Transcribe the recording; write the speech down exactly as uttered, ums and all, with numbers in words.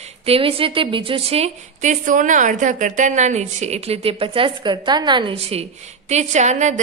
તેવી જ રીતે બીજું છે, તે સોના અડધા કરતાં નાની છે, એટલે તે પચાસ કરતાં નાની છે. તે ચારના.